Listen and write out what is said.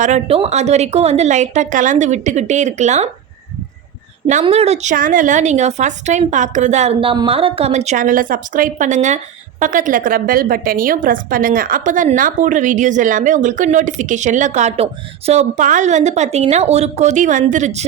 வரட்டும். அது வரைக்கும் வந்து லைட்டாக கலந்து விட்டுக்கிட்டே இருக்கலாம். நம்மளோட சேனலை நீங்கள் ஃபஸ்ட் டைம் பார்க்குறதா இருந்தால் மறக்காமல் சேனலை சப்ஸ்கிரைப் பண்ணுங்கள். பக்கத்தில் இருக்கிற பெல் பட்டனையும் ப்ரெஸ் பண்ணுங்கள். அப்போ தான் நான் போடுற வீடியோஸ் எல்லாமே உங்களுக்கு நோட்டிஃபிகேஷனில் காட்டும். ஸோ பால் வந்து பார்த்திங்கன்னா ஒரு கொதி வந்துருச்சு.